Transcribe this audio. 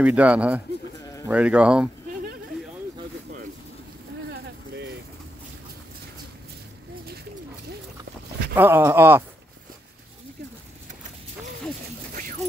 Be done, huh? Ready to go home? He always has a fun. Play. Off.